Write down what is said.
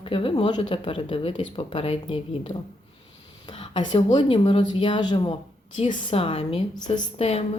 Ви можете передивитись попереднє відео. А сьогодні ми розв'яжемо ті самі системи.